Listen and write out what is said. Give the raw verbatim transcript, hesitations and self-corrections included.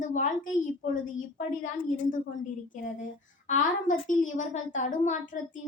வாழ்க்கை இப்பொழுது இப்படிதான் இருந்து கொண்டிருக்கிறது. ஆரம்பத்தில் இவர்கள் தடுமாற்றத்தின்.